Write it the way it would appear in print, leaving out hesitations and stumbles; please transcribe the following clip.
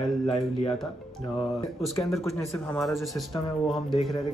Live लिया था। उसके अंदर कुछ नहीं, सिर्फ हमारा जो सिस्टम है वो हम देख रहे थे।